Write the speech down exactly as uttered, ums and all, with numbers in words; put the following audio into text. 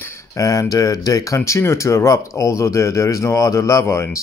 And uh, they continue to erupt, although there, there is no other lava.